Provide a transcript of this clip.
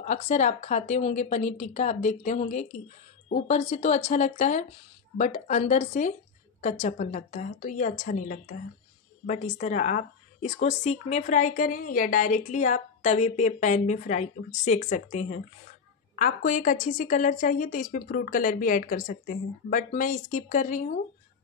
अक्सर आप खाते होंगे पनीर टिक्का, आप देखते होंगे कि ऊपर से तो अच्छा लगता है बट अंदर से कच्चापन लगता है, तो ये अच्छा नहीं लगता है। बट इस तरह आप इसको सीख में फ्राई करें या डायरेक्टली आप तवे पे पैन में फ्राई सेक सकते हैं। आपको एक अच्छी सी कलर चाहिए तो इसमें फ्रूट कलर भी ऐड कर सकते हैं, बट मैं स्किप कर रही हूँ।